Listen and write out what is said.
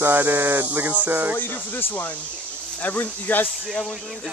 Excited, looking so So what you do for this one? Everyone, you guys see everyone's.